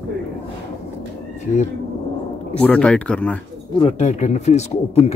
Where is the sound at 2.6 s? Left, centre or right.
Centre.